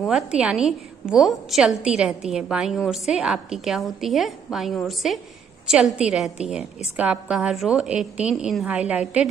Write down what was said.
यानी वो चलती रहती है, बाईं ओर से आपकी क्या होती है, बाईं ओर से चलती रहती है। इसका आपका रो 18 इन हाईलाइटेड।